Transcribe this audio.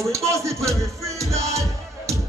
We bust it when we feel like.